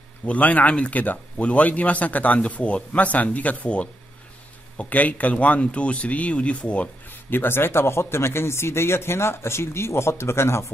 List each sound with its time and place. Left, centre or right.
0.3 s speech: left
7.1 s speech: left